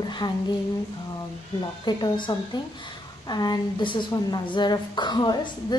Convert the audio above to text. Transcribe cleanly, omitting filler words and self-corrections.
Hanging locket or something, and this is for Nazar, of course.